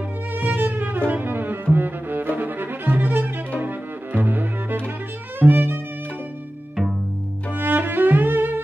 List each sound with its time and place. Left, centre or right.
0.4 s cello: right
5.4 s violin: right
7.5 s music: right